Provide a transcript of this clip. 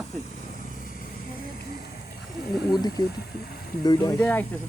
ওদিকে ওদিকে দুইটা। দুইটাই আইতেছে।